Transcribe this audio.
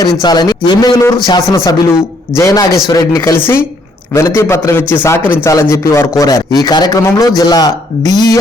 సహకరించాలని ఎమ్మిగనూరు శాసనసభ్యులు జయనాగేశ్వరరెడ్డిని కలిసి వినతి పత్రం ఇచ్చి సహకరించాలని చెప్పి వారు కోరారు. ఈ కార్యక్రమంలో జిల్లా